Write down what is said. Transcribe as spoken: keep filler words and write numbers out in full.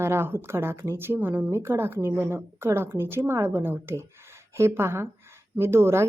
आहोत कडाकणीची, म्हणून मी कडाकणी बनव कडाकणीची माळ बनवते. हे पहा, मी दोरा.